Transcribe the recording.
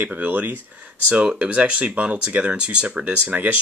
Capabilities. So it was actually bundled together in two separate discs, and I guess